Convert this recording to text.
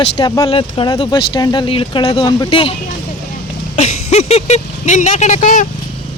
Bus ಸ್ಟಾಪಲ್ಲಿ ಹತ್ಕೊಳ್ಳೋದು, bus ಸ್ಟ್ಯಾಂಡಲ್ಲಿ ಇಳ್ಕೊಳ್ಳೋದು ಅಂದ್ಬಿಟ್ಟು ನಿನ್ನ ಕಣಕ.